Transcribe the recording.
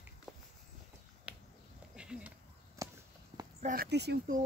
Practice yung